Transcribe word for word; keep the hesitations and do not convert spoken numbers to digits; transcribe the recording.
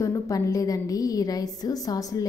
పని లేదండి ఈ రైస్ సాసులు.